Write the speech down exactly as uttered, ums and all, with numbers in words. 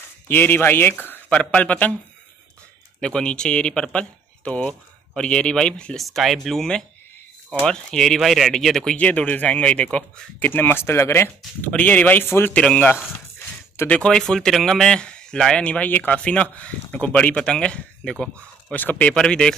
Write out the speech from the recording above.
ये रही भाई एक पर्पल पतंग, देखो नीचे ये रही पर्पल तो, और ये रही भाई स्काई ब्लू में, और ये रही भाई रेड। ये देखो ये दो डिज़ाइन भाई देखो कितने मस्त लग रहे हैं। और ये रही भाई फुल तिरंगा। तो देखो भाई फुल तिरंगा मैं लाया नहीं भाई, ये काफ़ी ना देखो बड़ी पतंग है देखो, और इसका पेपर भी देख।